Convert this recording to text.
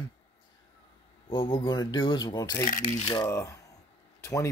What we're going to do is we're going to take these 20